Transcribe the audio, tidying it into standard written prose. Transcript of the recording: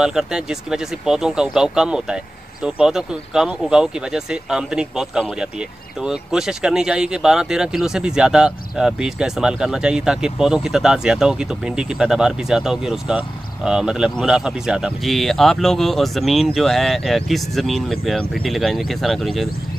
करते हैं, जिसकी वजह से पौधों का उगाव कम होता है। तो पौधों को कम उगाव की वजह से आमदनी बहुत कम हो जाती है। तो कोशिश करनी चाहिए कि 12-13 किलो से भी ज़्यादा बीज का इस्तेमाल करना चाहिए, ताकि पौधों की तादाद ज़्यादा होगी तो भिंडी की पैदावार भी ज़्यादा होगी और उसका मतलब मुनाफा भी ज़्यादा। जी आप लोग ज़मीन जो है किस ज़मीन में भिंडी लगाएंगे, किस तरह करनी चाहिए?